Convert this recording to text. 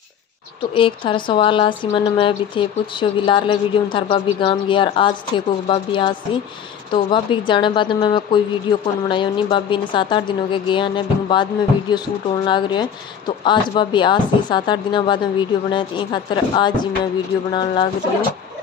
तो एक थारा सवाल आसी मन में भी थे पूछो भी लारले वीडियो में थार भाभी गांव गया और आज थे को भाभी आसी। तो भाभी के जाने बाद में मैं कोई वीडियो कौन बनायो नहीं, भाभी ने 7-8 दिन हो गए गया ने, बाद में वीडियो शूट होने लग रहा है। तो आज भाभी आसी 7-8 दिन बाद में वीडियो बनाया, तो इन खातर आज ही मैं वीडियो बनाने लग रही हूँ।